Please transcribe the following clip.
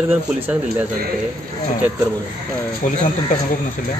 पुलिसांक दिल्ले आसा ते चॅक कर म्हणून. पोलिसान तुमकां सांगूंक नाशिल्लें?